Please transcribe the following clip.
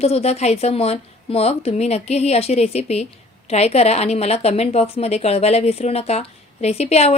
सुद्धा खायचं मन. मग तुम्ही नक्की ही अशी रेसिपी ट्राय करा आणि मला कमेंट बॉक्समध्ये कळवायला विसरू नका. रेसिपी आवड.